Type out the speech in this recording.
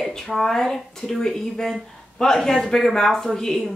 I tried to do it even, but he has a bigger mouth, so he ate